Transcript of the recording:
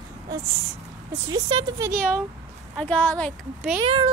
Let's restart the video. I got like barely.